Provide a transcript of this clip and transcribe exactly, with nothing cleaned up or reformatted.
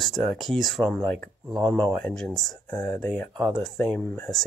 Uh, keys from like lawnmower engines. Uh, they are the same, uh,